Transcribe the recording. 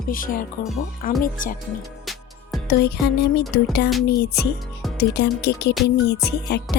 Share করব আমের চাটনি। তো এখানে আমি দুইটা আম নিয়েছি, দুইটা আমকে কেটে নিয়েছি। একটা